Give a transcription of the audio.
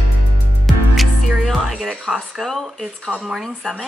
This cereal I get at Costco. It's called Morning Summit.